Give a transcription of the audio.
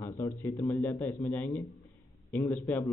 भाषा और क्षेत्र मिल जाता है, इसमें जाएंगे। इंग्लिश पे आप।